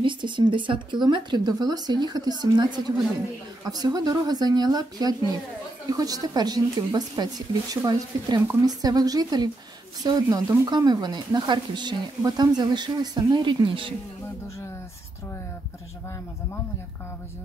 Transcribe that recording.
270 кілометрів довелося їхати 17 годин, а всього дорога зайняла 5 днів. І хоч тепер жінки в безпеці відчувають підтримку місцевих жителів, все одно думками вони на Харківщині, бо там залишилися найрідніші. Ми дуже з сестрою переживаємо за маму, яка в